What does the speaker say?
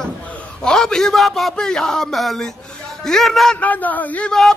Ọ bụ ibe papa ya meli ihe n'anya ibe.